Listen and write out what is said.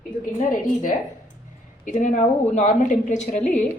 ಇದು ಗಿಣ್ಣ ರೆಡಿ ಇದೆ. ಇದನ್ನು ನಾವು ನಾರ್ಮಲ್ ಟೆಂಪ್ರೇಚರಲ್ಲಿ.